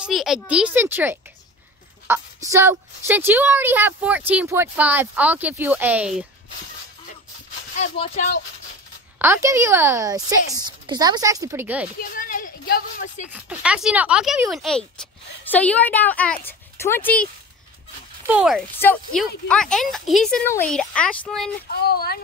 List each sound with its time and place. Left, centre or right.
0.0 s a woman's voice: centre
7.8 s speech: centre
9.2 s a woman's voice: centre
12.0 s a sound: left
13.3 s speech: centre
21.8 s speech: left